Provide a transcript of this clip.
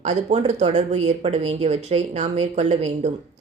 அதுபோன்ற தொடர்பு ஏற்பட வேண்டியவற்றை நாம் மேற்கொள்ள வேண்டும்.